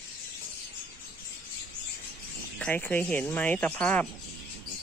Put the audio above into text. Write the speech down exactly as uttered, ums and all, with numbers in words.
ใครเคยเห็นไหมตะภาพ